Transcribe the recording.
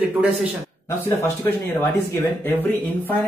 Today's session. Now see the first question here. What is given? Every infinite